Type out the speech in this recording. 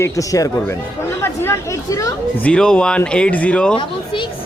একটু শেয়ার করবেন। Phone number 0180 0180 66।